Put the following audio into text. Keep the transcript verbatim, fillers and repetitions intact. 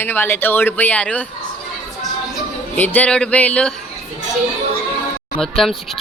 వాళ్ళైతే ఓడిపోయారు. ఇద్దరు ఓడిపోయారు. మొత్తం సిక్స్టీ.